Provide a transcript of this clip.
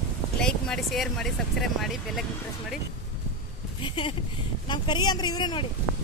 Like ಮಾಡಿ, share ಮಾಡಿ, subscribe ಮಾಡಿ, bell icon press ಮಾಡಿ. ನಮ್ಮ ಕರಿ ಅಂದ್ರೆ ಇವರೇ ನೋಡಿ.